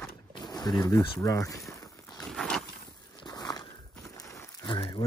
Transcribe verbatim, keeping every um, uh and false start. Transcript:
Pretty loose rock. All right, what